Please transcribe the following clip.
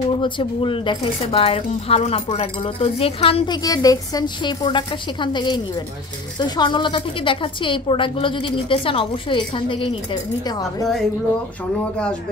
হচ্ছে ভুল দেখাইছে বা এরকম ভালো না প্রোডাক্টগুলো। তো যেখান থেকে দেখছেন সেই প্রোডাক্টটা সেখান থেকেই নেবেন। তো স্বর্ণলতা থেকে দেখাচ্ছি, এই প্রোডাক্টগুলো যদি নিতে চান অবশ্যই এখান থেকেই নিতে হবে। আপনারা এগুলো স্বর্ণলতা আসবে।